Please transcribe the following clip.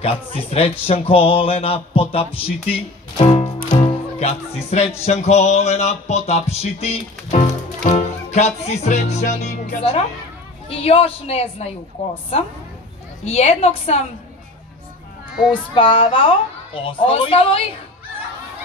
Kad si srećan kolena potapši ti. Kad si srećan kolena potapši ti. Kad si srećan i kad... I još ne znaju ko sam. Jednog sam uspavao, ostalo ih.